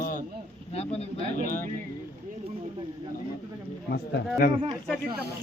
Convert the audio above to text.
मस्त.